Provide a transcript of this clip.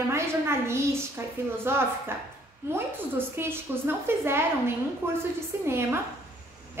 Mais jornalística e filosófica, muitos dos críticos não fizeram nenhum curso de cinema.